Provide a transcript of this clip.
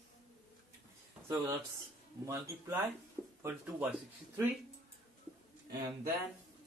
So let's multiply 42 by 63 and then